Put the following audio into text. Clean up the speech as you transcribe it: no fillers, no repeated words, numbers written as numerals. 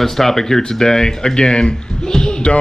This topic here today. Again,